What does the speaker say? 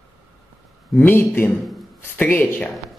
Meeting – встреча.